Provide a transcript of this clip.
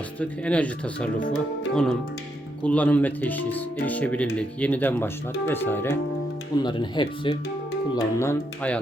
Bastık. Enerji tasarrufu, konum, kullanım ve teşhis, erişebilirlik, yeniden başlat vesaire. Bunların hepsi kullanılan ayarlar.